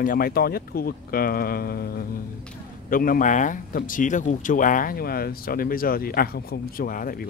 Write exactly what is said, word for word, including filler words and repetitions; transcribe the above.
Nhà máy to nhất khu vực uh, Đông Nam Á, thậm chí là khu vực châu Á, nhưng mà cho đến bây giờ thì à không không châu Á, tại vì.